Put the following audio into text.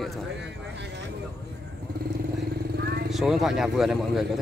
Nghệ thuật. Số điện thoại nhà vườn này mọi người có thể.